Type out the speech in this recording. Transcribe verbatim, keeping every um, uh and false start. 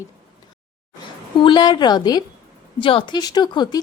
উলার হ্রদের যথেষ্ট ক্ষতি।